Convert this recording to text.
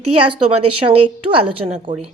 ইতিহাস তোমাদের সঙ্গে একটু আলোচনা করি।